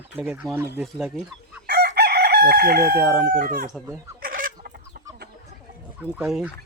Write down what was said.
लगेच माणूस दिसला की बसलेले होते, आराम करीत होते सध्या. आपण काही.